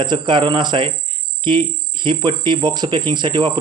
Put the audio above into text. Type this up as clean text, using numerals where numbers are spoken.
याचं कारण असं आहे की ही पट्टी बॉक्स पॅकिंगसाठी वापर.